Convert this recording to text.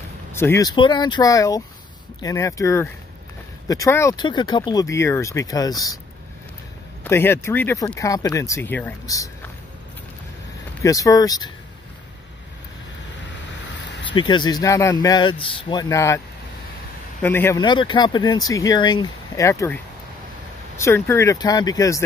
So he was put on trial, and after the trial took a couple of years because they had three different competency hearings. Because first, it's because he's not on meds, whatnot. Then they have another competency hearing after a certain period of time because